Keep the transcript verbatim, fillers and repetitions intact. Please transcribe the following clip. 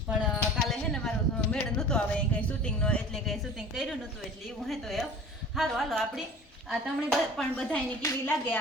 પણ કાલે હે ને મારો મેળ નહોતો આવે, કંઈ શૂટિંગ નો, એટલે કંઈ શૂટિંગ કર્યું નહોતું, એટલે એવું હે તો એ સારું. હાલો, આપણી આ તમને પણ બધાયની કેવી લાગે.